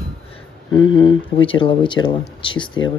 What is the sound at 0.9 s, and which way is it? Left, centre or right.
Speech, centre.